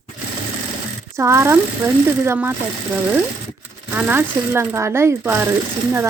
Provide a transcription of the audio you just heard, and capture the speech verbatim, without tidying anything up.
சாரம் ரெண்டு விதமாக தைக்கிறது. ஆனால் ஸ்ரீலங்காவில் இவ்வாறு சின்னதாக.